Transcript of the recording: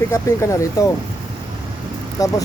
Pick upin ka na rito. Tapos.